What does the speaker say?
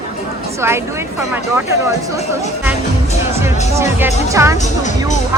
So I do it for my daughter also, so and she'll get the chance to view.